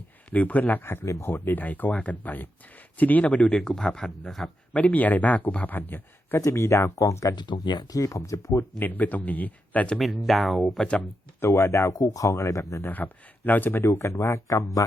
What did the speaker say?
หรือเพื่อนรักหักเหลี่ยมโหดใดๆก็ว่ากันไป ทีนี้เรามาดูเดือนกุมภาพันธ์นะครับ ไม่ได้มีอะไรมากกุมภาพันธ์เนี่ยก็จะมีดาวกองกันอยู่ตรงเนี้ยที่ผมจะพูดเน้นไปตรงนี้ แต่จะไม่เน้นดาวประจำตัวดาวคู่ครองอะไรแบบนั้นนะครับ เราจะมาดูกันว่ากรรม